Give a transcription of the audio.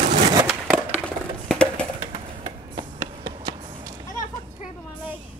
I got a fucking cramp in my leg.